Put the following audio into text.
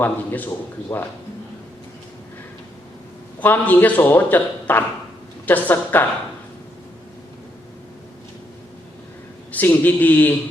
ความหยิ่งยโสคือว่า ความหยิ่งยโสจะตัดจะสกัด สิ่งดี